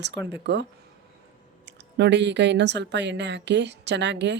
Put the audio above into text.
ಕಲಿಸ್ಕೊಳ್ಬೇಕು. ನೋಡಿ, ಈಗ ಇನ್ನೊಂದು ಸ್ವಲ್ಪ ಎಣ್ಣೆ ಹಾಕಿ ಚೆನ್ನಾಗಿ.